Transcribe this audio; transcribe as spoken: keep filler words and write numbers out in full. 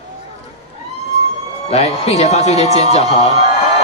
来，并且发出一些尖叫，好。